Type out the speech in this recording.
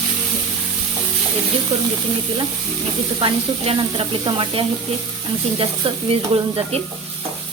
एकजीव करून घेते मेथीला. मेथीचं पाणी सुटल्यानंतर आपले टमाटे आहेत ते आणखीन जास्त विरघळून जातील.